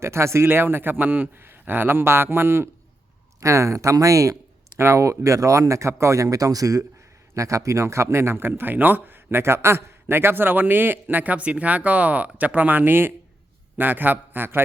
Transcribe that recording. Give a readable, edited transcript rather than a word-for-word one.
แต่ถ้าซื้อแล้วนะครับมัน ลำบากมัน ทำให้เราเดือดร้อนนะครับ ก็ยังไม่ต้องซื้อ นะครับ พี่น้องครับแนะนำกันไปเนาะนะครับอ่ะนะครับสำหรับวันนี้นะครับสินค้าก็จะประมาณนี้ นะครับใคร